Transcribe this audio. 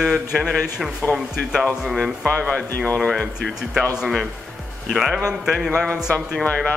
The generation from 2005, I think, all the way until 2011, 10, 11, something like that.